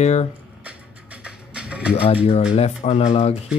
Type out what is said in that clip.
Here, you add your left analog